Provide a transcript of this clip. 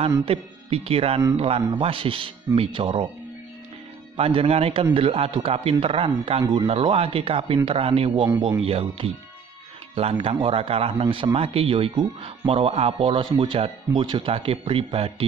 Antip pikiran lan wasis micara. Panjenengane kendel adu kapinteran kanggo nelokake kapinterane wong-wong Yahudi. Lan kang ora kalah nengsemake yaiku marawa Apolos mujudake pribadi.